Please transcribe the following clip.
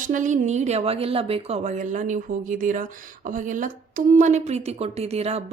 Need ಯಾವಾಗೆಲ್ಲ ಬೇಕೋ ಅವಾಗೆಲ್ಲ ನೀವು ಹೋಗಿದ್ದೀರಾ, ಅವಾಗೆಲ್ಲ ತುಂಬಾ ಪ್ರೀತಿ ಕೊಟ್ಟಿದ್ದೀರಾ.